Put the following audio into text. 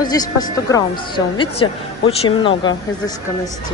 Здесь по 100 грамм все. Видите, очень много изысканностей.